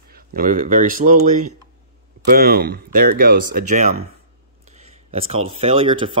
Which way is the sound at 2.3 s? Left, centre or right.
Right.